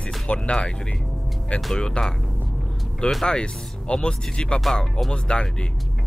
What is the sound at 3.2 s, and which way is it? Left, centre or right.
Speech, centre.